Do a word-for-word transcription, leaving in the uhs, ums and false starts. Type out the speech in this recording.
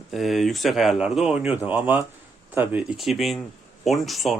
E, yüksek ayarlarda oynuyordum ama tabii iki bin on üç.